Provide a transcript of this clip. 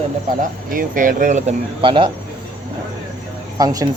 തന്നെ പല ഈ ഫേഡറുകൾ തമ്മിൽ പല ഫങ്ഷൻസ്.